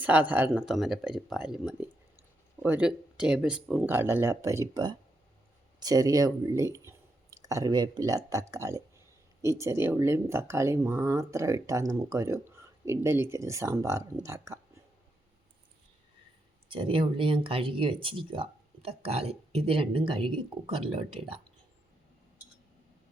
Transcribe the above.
സാധാരണ തുമരപ്പരിപ്പായാലും മതി. 1 table spoon കടലപ്പരിപ്പ്, ചെറിയ ഉള്ളി, കറിവേപ്പില, തക്കാളി. ഈ ചെറിയ ഉള്ളിയും തക്കാളിയും മാത്രം ഇട്ടാൽ നമുക്കൊരു ഇഡ്ഡലിക്കൊരു സാമ്പാർ ഉണ്ടാക്കാം. ചെറിയ ഉള്ളി ഞാൻ കഴുകി വെച്ചിരിക്കുക. തക്കാളി ഇത് രണ്ടും കഴുകി കുക്കറിലോട്ടിടാം.